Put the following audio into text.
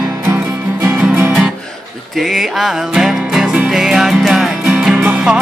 The day I left is the day I died. In the heart.